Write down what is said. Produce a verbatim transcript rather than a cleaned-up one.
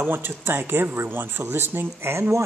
I want to thank everyone for listening and watching.